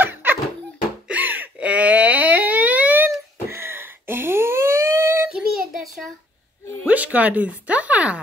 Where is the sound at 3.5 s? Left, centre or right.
Right.